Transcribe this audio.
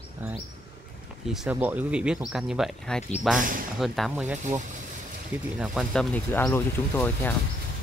Đấy. Thì sơ bộ cho quý vị biết một căn như vậy, 2 tỷ 3, hơn 80 mét vuông. Quý vị nào quan tâm thì cứ alo cho chúng tôi theo.